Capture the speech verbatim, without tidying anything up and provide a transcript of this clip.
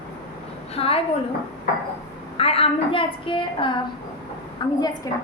High বলো। আর আমি যে আজকে আমি যে আজকে।